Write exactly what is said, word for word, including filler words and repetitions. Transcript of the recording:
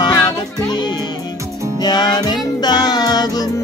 പാദത്തിൽ ഞാൻ എന്താകുന്നു?